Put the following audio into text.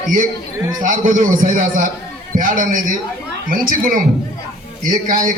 एक सार को तो सैदा సార్, ప్యాడ్ అనేది మంచి గుణం. एक काई।